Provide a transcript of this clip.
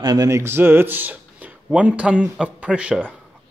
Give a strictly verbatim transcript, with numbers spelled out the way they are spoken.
And then exerts one ton of pressure.